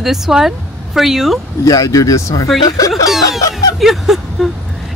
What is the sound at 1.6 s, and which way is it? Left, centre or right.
Speech, left.